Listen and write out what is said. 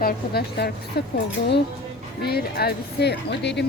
Arkadaşlar, kısa kollu bir elbise modeli.